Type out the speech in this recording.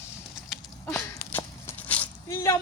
La.